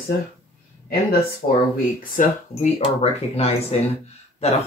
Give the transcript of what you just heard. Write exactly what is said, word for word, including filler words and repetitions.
In this four weeks, we are recognizing that a